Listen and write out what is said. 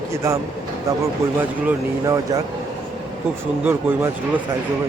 কি দাম, তারপর কই মাছগুলো নিয়ে নেওয়া যাক। খুব সুন্দর কই মাছগুলো সাইজ।